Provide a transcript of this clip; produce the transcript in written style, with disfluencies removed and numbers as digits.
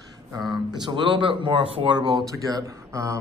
It's a little bit more affordable to get.